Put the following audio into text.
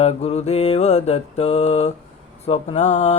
Gurudev Datta. Swapna.